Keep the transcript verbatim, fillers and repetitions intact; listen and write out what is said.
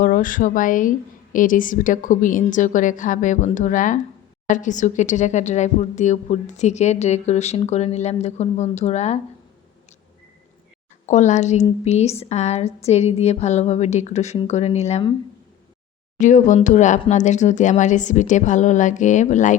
বড় সবাই এই রেসিপিটা খুবই এনজয় করে খাবে বন্ধুরা। আর কিছু কেটে রাখা ড্রাই ফ্রুট দিয়ে উপর থেকে ডেকোরেশন করে নিলাম। দেখুন বন্ধুরা, কলার রিং পিস আর চেরি দিয়ে ভালোভাবে ডেকোরেশন করে নিলাম। প্রিয় বন্ধুরা, আপনাদের যদি আমার রেসিপিটি ভালো লাগে লাইক।